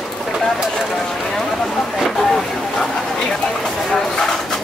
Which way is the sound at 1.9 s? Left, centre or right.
Centre.